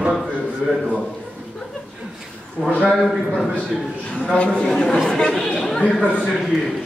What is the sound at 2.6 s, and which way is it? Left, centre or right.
Speech, left.